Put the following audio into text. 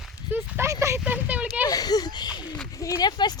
ಸುಸ್ತಾಯ್ತಾಯ್ತಂತೆ ಇವಳಿಗೆ. ಇದೇ ಫಸ್ಟ್.